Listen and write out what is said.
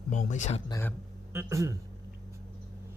มองไม่ชัดนะครับ